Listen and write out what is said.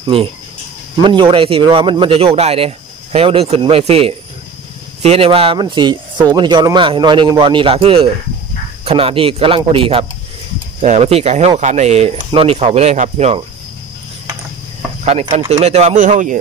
นี่ มันโยกได้สิ แปลว่ามันจะโยกได้เด้ ให้เฮาดึงขึ้นไว้สิ สิเห็นได้ว่าโซ่มันสิหย่อนลงมาให้หน่อยหนึ่งบ่ นี่ล่ะคือขนาดที่กำลังพอดีครับ บางทีก็ให้เฮาขันไอ้น็อตนี่เข้าไปเลยครับพี่น้อง ขันตึงเลย แต่ว่ามือเฮา